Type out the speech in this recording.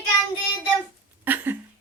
Kandırdım.